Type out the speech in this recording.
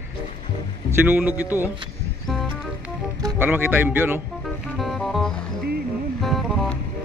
Sinunog ito, oh. Para makita yung view, no? Hindi naman.